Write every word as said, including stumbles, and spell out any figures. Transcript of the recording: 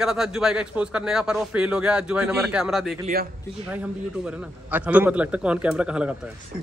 करा था अज्जू भाई का एक्सपोज करने का, पर वो फेल हो गया। अज्जू भाई ने हमारा कैमरा देख लिया। क्योंकि भाई हम भी यूट्यूबर है ना, हमें पता लगता है कौन कैमरा कहाँ लगाता है।